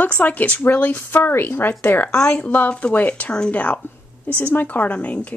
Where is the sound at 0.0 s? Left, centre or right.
Left.